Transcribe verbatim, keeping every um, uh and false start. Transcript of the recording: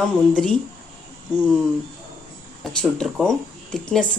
முந்திரி அரைச்சி விட்ருக்கோம். திக்னஸ்.